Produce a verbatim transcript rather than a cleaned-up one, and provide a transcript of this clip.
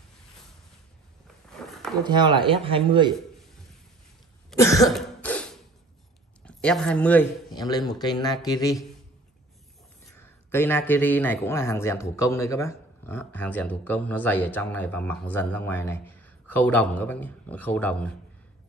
Tiếp theo là ép hai mươi. ép hai mươi em lên một cây Nakiri. Cây Nakiri này cũng là hàng rèn thủ công đây các bác. Đó, hàng rèn thủ công, nó dày ở trong này và mỏng dần ra ngoài này. Khâu đồng các bác nhé, khâu đồng này.